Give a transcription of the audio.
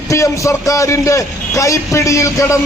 CPM സർക്കാരിന്റെ കൈപ്പിടിയിൽ കിടന്ന.